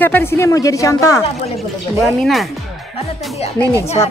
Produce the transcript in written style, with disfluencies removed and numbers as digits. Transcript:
Siapa di sini mau jadi contoh? Boleh. Bu Aminah. Mana tadi? Ini nih, suap.